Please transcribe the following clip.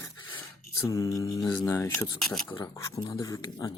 Це не знаю, що це так, ракушку треба викинути. А, ні.